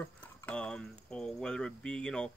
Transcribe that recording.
or whether it be, you know,